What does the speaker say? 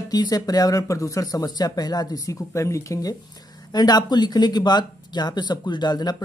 30 है पर्यावरण प्रदूषण समस्या पहला, तो इसी को हम लिखेंगे। एंड आपको लिखने के बाद यहाँ पे सब कुछ डाल देना।